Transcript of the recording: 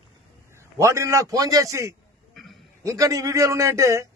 వాటిని నాకు ఫోన్ చేసి ఇంకా నీ వీడియోలు ఉన్నాయంటే.